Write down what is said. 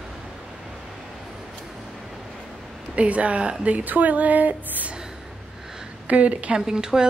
These are the toilets. Good camping toilets.